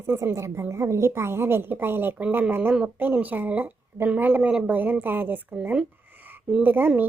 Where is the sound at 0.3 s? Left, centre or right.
Right.